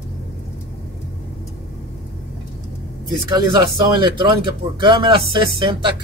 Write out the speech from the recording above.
Fiscalização eletrônica por câmera 60